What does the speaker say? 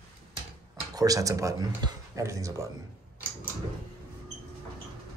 Of course, that's a button. Everything's a button.